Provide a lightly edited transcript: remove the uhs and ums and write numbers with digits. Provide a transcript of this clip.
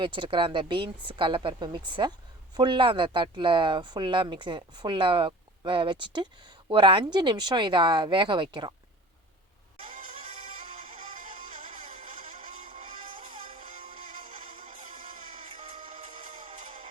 வச்சுருக்கிற அந்த பீன்ஸ் கடலப்பருப்பு மிக்ஸை ஃபுல்லாக அந்த தட்டில் ஃபுல்லாக வச்சுட்டு ஒரு 5 நிமிஷம் இதை வேக வைக்கிறோம்.